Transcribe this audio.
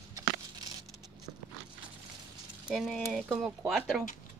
Tiene como 4.